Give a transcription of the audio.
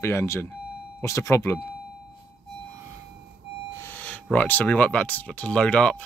The engine. What's the problem? Right, so we want that to load up.